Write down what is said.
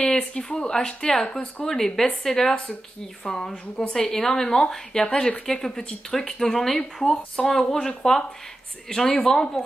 Et ce qu'il faut acheter à Costco, les best-sellers, ce qui, enfin, je vous conseille énormément. Et après j'ai pris quelques petits trucs, donc j'en ai eu pour 100 € je crois. J'en ai eu vraiment pour